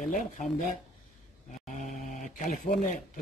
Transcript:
Hamda Kaliforniya.